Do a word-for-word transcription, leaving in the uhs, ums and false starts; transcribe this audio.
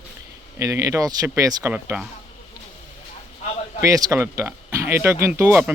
এই দেখেন, এটা হচ্ছে পেস্ট কালারটা, পেস্ট কালারটা এটাও কিন্তু আপনার।